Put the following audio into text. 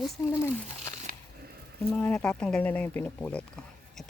Ayos lang naman. Yung mga natatanggal na lang yung pinupulot ko. Ito.